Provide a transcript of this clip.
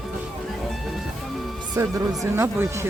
Все, друзі, на вихід.